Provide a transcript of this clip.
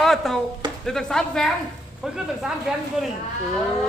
เต่าเดี๋ยวตั้ง300,000มันขึ้นตั้ง300,000ตัวนี้ โอ้